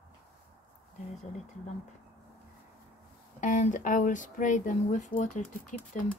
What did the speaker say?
There is a little lump. And I will spray them with water to keep them